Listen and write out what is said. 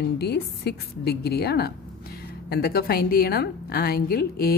26 ഡിഗ്രിയാണ്. എന്തൊക്കെ ഫൈൻഡ് ചെയ്യണം? ആംഗിൾ.